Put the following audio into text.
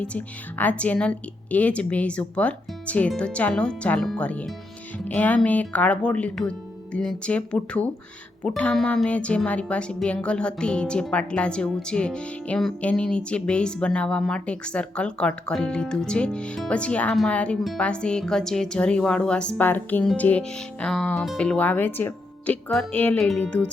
છે. આ ચેનલ એ જ બેઝ ઉપર છે. તો ચાલો ચાલુ કરીએ. અહીંયા મેં કાર્ડબોર્ડ લીધું છે, પુઠ્ઠું. પુઠ્ઠામાં મેં જે મારી પાસે બેંગલ હતી, જે પાટલા જેવું છે, એમ એની નીચે બેઝ બનાવવા માટે એક સર્કલ કટ કરી લીધું છે. પછી આ મારી પાસે એક જે જરીવાળું આ સ્પાર્કિંગ જે પેલું આવે છે સ્ટીકર, એ લઈ લીધું.